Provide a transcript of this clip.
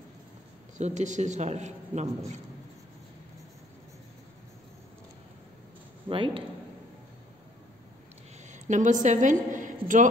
So this is her number, right? Number 7, draw